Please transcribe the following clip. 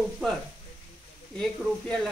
ઉપર 1 રૂપિયા.